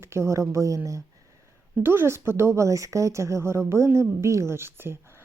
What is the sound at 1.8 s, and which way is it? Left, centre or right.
Speech, right.